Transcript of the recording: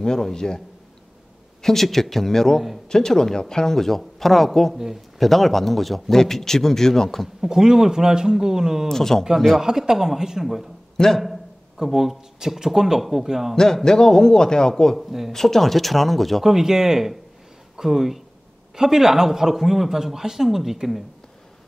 경매로 이제 형식적 경매로 전체로 이제 파는 거죠. 팔아갖고 배당을 받는 거죠. 내 지분 비율만큼. 공유물 분할 청구는 소송. 그냥 내가 하겠다고 하면 해주는 거예요. 네. 그 뭐 조건도 없고 그냥. 네, 내가 원고가 돼갖고 소장을 제출하는 거죠. 그럼 이게 그 협의를 안 하고 바로 공유물 분할 청구 하시는 분도 있겠네요.